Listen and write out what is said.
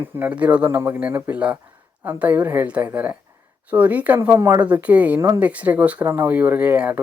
ನಡೆದಿರೋದು ನಮಗೆ ನೆನಪಿಲ್ಲ ಅಂತ ಇವ್ರು ಹೇಳ್ತಾ ಇದ್ದಾರೆ. ಸೊ ರೀಕನ್ಫರ್ಮ್ ಮಾಡೋದಕ್ಕೆ ಇನ್ನೊಂದು ಎಕ್ಸ್ರೇಗೋಸ್ಕರ ನಾವು ಇವರಿಗೆ.